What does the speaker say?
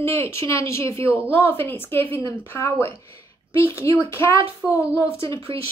Nurturing energy of your love, and it's giving them power. You are cared for, loved and appreciated.